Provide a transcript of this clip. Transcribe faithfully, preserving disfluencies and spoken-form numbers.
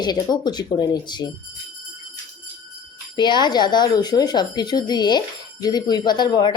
সেটাকেও কুচি করে নিচ্ছি। পেঁয়াজ, আদা, রসুন সব কিছু দিয়ে যদি পুঁই পাতার বড়াটা।